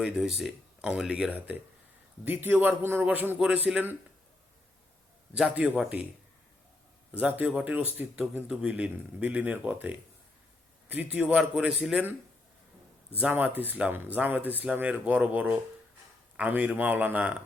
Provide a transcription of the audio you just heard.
শহীদ হয়েছে আওয়ামী লীগের হাতে। দ্বিতীয়বার পুনর্বাসন করেছিলেন জাতীয় পার্টি, জাতীয় পার্টির অস্তিত্ব কিন্তু বিলীনের পথে। তৃতীয়বার করেছিলেন জামাত ইসলাম, জামাত ইসলামের বড় বড় আমির মাওলানা।